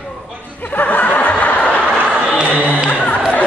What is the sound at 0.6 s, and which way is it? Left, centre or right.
Snicker, left.